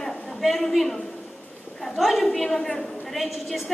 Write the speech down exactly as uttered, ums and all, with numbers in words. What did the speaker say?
Da beru vinograd. Kad dođu u vinograd, reći će.